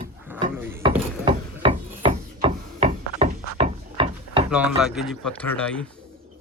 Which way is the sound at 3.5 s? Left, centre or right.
Centre.